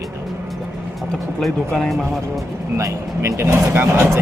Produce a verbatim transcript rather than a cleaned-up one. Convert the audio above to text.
घेत आहोत. आता कुठलाही धोका नाही महामार्गावर? नाही, मेंटेनन्सचं काम आज.